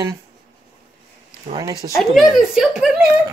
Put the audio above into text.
Right next to Superman. Another Superman?